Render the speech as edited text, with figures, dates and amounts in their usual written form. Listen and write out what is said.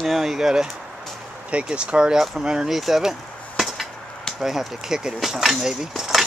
Now you got to take this card out from underneath of it. Probably have to kick it or something maybe.